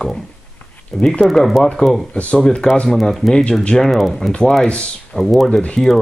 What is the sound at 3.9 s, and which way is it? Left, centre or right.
Speech, centre.